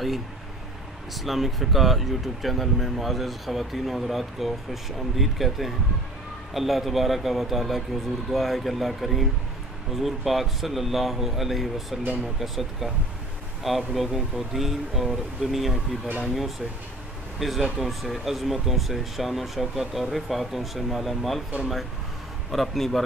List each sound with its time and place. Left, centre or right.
1.1 s speech: centre
22.5 s speech: centre